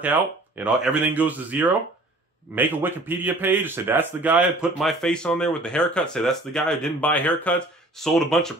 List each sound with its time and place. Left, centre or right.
0.6 s a man's voice: centre